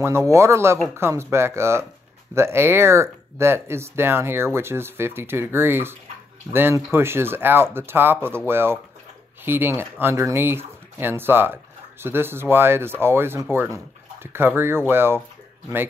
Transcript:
When the water level comes back up, the air that is down here, which is 52 degrees, then pushes out the top of the well, heating underneath inside. So this is why it is always important to cover your well, make